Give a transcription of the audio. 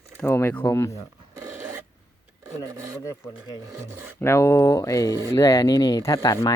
โทไม่คม มันไม่ได้ฝนแค่ แล้วไอ้เลื่อยอันนี้นี่ ถ้าตัดไม้